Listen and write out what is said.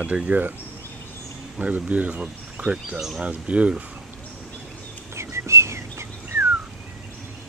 To get. Look at the beautiful creek though, man. It's beautiful.